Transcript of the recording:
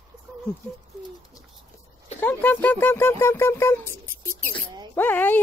Kom, kom, kom, kom, kom, kom, kom, kom. Hvor er I?